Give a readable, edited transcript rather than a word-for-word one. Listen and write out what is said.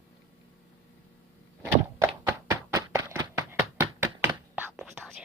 다 부서질.